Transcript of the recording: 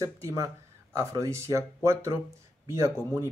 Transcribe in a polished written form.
Séptima, Afrodisia 4, Vida Común y